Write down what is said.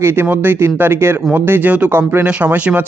ইতিমধ্যেই 3 তারিখের মধ্যেই যেহেতু কমপ্লেনের সময়সীমা।